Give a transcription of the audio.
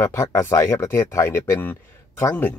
พักอาศัยให้ประเทศไทยเนี่ยเป็นครั้งหนึ่ง